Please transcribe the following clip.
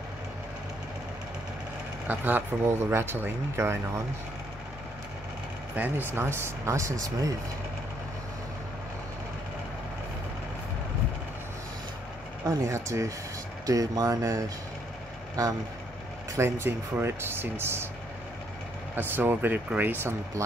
Apart from all the rattling going on, fan is nice and smooth. Only had to do minor cleansing for it since I saw a bit of grease on the blade.